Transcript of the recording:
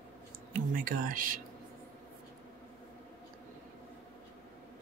Oh my gosh.